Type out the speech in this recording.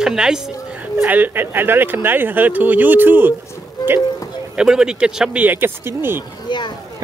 Recognize I don't recognize her to you too. Everybody get chubby, I get skinny. Yeah.